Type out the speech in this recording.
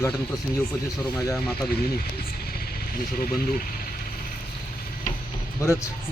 उद्घाटन प्रसंगी उपस्थित सर्व माझ्या माता भगिनी आणि सर्व बंधू, बरंच.